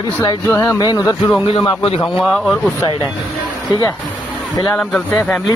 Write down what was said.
Slide जो है main उधर शुरू होंगी जो मैं आपको दिखाऊंगा, और उस साइड है, ठीक है। फिलहाल हम चलते हैं फैमिली।